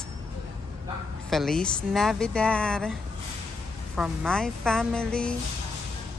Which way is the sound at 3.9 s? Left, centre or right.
Centre.